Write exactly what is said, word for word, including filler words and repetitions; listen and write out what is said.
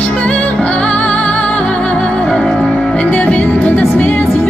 Bereit, wenn der Wind und das Meer sich